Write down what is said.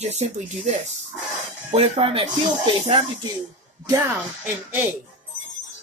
Just simply do this. But if I'm at field phase, I have to do down and A.